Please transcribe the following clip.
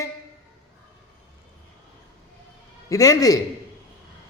ఇదేంది?